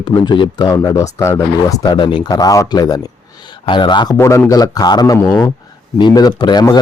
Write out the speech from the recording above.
ఎప్పటి నుంచో చెప్తా ఉన్నాడు వస్తాడని వస్తాడని, ఇంకా రావట్లేదని. ఆయన రాకపోవడానికి గల కారణము నీ మీద ప్రేమ.